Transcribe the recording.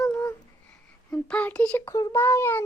Olun. Partici kurbağa.